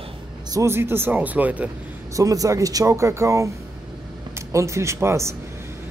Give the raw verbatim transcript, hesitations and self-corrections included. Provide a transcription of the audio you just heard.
So sieht es aus, Leute. Somit sage ich ciao, Kakao und viel Spaß.